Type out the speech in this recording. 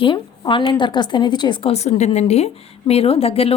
Online దరఖాస్తు అనేది చేసుకోవాల్సి ఉంటుందండి. మీరు దగ్గరలో.